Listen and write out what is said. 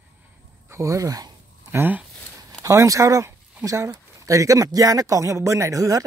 Khô hết rồi. Đó. Thôi không sao đâu, không sao đâu. Tại vì cái mạch da nó còn nhưng mà bên này nó hư hết.